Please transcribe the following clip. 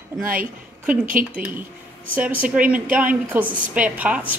And they couldn't keep the service agreement going because the spare parts